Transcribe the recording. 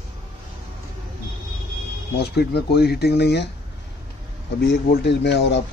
MOSFET में कोई heating नहीं है। अभी एक वोल्टेज में और आपको।